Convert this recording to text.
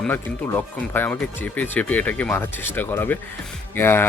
না, কিন্তু লক্ষণ ভাই আমাকে চেপে চেপে এটাকে মারার চেষ্টা করাবে।